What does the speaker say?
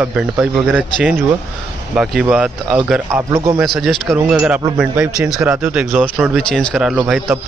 Bend pipe वगैरह change हुआ। बाकी बात अगर आप लोग को मैं सजेस्ट करूंगा, अगर आप लोग bend pipe change कराते हो तो एग्जॉस्ट नोट भी चेंज करा लो भाई, तब।